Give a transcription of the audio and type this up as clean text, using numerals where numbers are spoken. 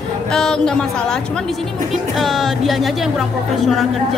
Nggak masalah, cuman di sini mungkin dianya aja yang kurang profesional kerja.